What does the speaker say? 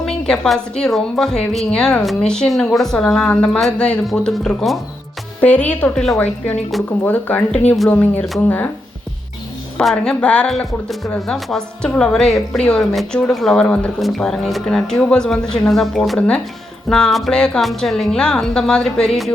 Blooming capacity ரொம்ப ஹெவிங்க, மிஷின்னு கூட சொல்லலாம். அந்த மாதிரி தான் இது பூத்துக்கிட்டு இருக்கும். பெரிய தொட்டியில் ஒயிட் பியோனி கொடுக்கும்போது கண்டினியூ ப்ளூமிங் இருக்குங்க. பாருங்கள், பேரலில் கொடுத்துருக்கிறது தான் ஃபஸ்ட்டு ஃப்ளவரே எப்படி ஒரு மெச்சூர்டு ஃப்ளவர் வந்திருக்குன்னு பாருங்கள். இதுக்கு நான் டியூபர்ஸ் வந்து சின்னதாக போட்டிருந்தேன். நான் அப்படியே காமிச்சேன் இல்லைங்களா, அந்த மாதிரி பெரிய.